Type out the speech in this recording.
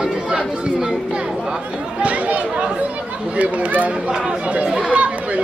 Porque.